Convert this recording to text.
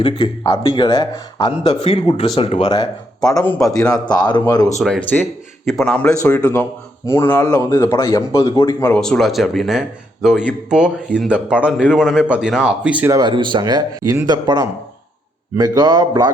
இருக்குது அப்படிங்கிற அந்த feel good result வர படமும் பார்த்தீங்கன்னா தாறுமாறு வசூலாயிடுச்சு. இப்போ நாமளே சொல்லிட்டு இருந்தோம், 3 நாளில் வந்து இந்த படம் 80 கோடிக்கு மேலே வசூலாச்சு அப்படின்னு. இதோ இப்போது இந்த பட நிறுவனமே பார்த்தீங்கன்னா அஃபீஷியலாகவே அறிவிச்சிட்டாங்க, இந்த படம் மெகா பிளாக்.